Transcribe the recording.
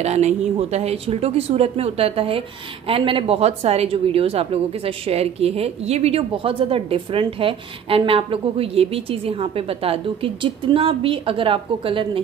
नहीं होता है, छिलटों की सूरत में उतरता है। एंड मैंने बहुत सारे जो वीडियोस आप लोगों के साथ शेयर किए हैं, ये वीडियो बहुत ज़्यादा डिफरेंट है। एंड मैं आप लोगों को ये भी चीज़ यहाँ पे बता दूँ कि जितना भी अगर आपको कलर नहीं